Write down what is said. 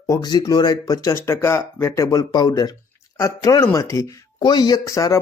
Oxychloride 50% wettable powder. આ ત્રણમાંથી કોઈ એક સારા.